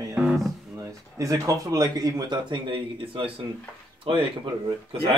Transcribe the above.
Yeah, that's nice. Is it comfortable, like even with that thing that it's nice and... Oh yeah, you can put it right. Because